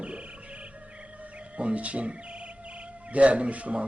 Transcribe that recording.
Onun için değerli Müslüman.